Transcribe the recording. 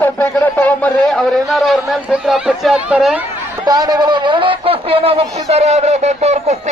ಸ್ವಲ್ಪ ಈ ಕಡೆ ತಗೊಂಬರ್ರಿ. ಅವ್ರ ಏನಾರು ಅವ್ರ ಮೇಲೆ ಬಿದ್ರೆ ಅಪಚಿ ಆಗ್ತಾರೆ. ಪುಟಾಣಿಗಳು ಎರಡೂ ಕುಸ್ತಿಯನ್ನ ಮುಗಿಸಿದ್ದಾರೆ, ಆದ್ರೆ ದೊಡ್ಡವ್ರ ಕುಸ್ತಿ.